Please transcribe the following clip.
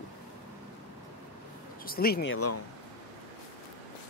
Just leave me alone.